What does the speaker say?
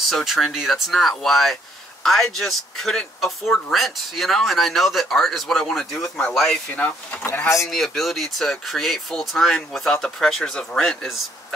So trendy. That's not why. I just couldn't afford rent, you know, and I know that art is what I want to do with my life, you know, and having the ability to create full time without the pressures of rent is